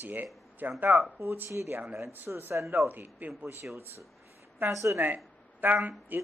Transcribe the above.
节讲到夫妻两人赤身露体并不羞耻，但是呢，当一